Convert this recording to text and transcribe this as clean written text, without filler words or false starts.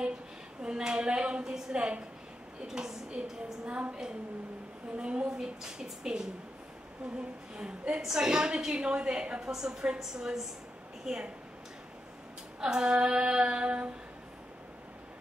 When I lie on this leg, it has numb, and when I move it, it's pain. Yeah. So how did you know that Apostle Prince was here?